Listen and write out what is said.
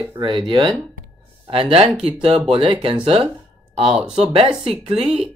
radian. And then kita boleh cancel out. So basically